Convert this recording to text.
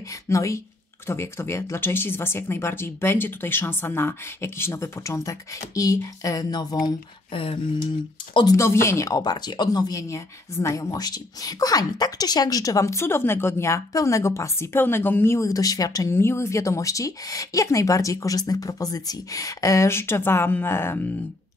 No i kto wie, kto wie, dla części z Was jak najbardziej będzie tutaj szansa na jakiś nowy początek i nową odnowienie, o bardziej, odnowienie znajomości. Kochani, tak czy siak życzę Wam cudownego dnia, pełnego pasji, pełnego miłych doświadczeń, miłych wiadomości i jak najbardziej korzystnych propozycji. Życzę Wam